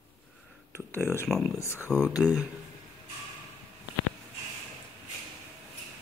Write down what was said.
Tutaj już mamy schody.